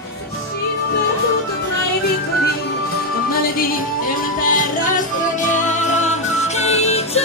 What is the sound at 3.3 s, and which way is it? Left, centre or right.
Music, left.